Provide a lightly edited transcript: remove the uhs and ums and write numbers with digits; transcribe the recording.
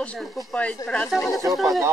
Купають праздник. Все.